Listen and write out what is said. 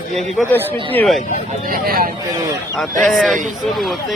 Aqui, quanto é esse pintinho, velho? Até reais um pelo outro. Até reais um pelo outro. Tem